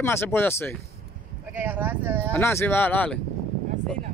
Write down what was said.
¿Qué más se puede hacer? Hay que agarrarse de Nancy, va, dale. Así no.